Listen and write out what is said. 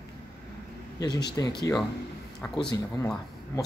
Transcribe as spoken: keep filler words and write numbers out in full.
E a gente tem aqui, ó, a cozinha. Vamos lá.